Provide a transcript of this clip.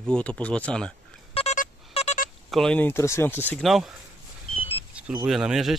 Było to pozłacane. Kolejny interesujący sygnał. Spróbuję namierzyć.